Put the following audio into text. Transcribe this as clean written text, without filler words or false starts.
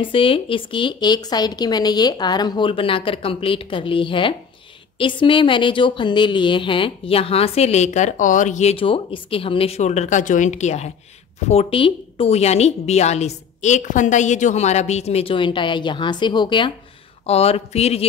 से इसकी एक साइड की मैंने ये आर्म होल बनाकर कंप्लीट कर ली है। इसमें मैंने जो फंदे लिए हैं यहाँ से लेकर और ये जो इसके हमने शोल्डर का जॉइंट किया है 42 यानी 42, एक फंदा ये जो हमारा बीच में जॉइंट आया यहाँ से हो गया और फिर ये।